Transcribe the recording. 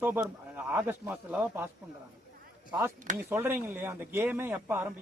August மாசத்துல தான் pass பண்றாங்க. பாஸ் நீங்க சொல்றீங்க இல்லையா, அந்த கேமே எப்ப ஆரம்பிக்கும்?